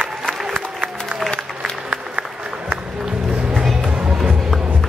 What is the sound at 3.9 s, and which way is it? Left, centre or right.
Music, right.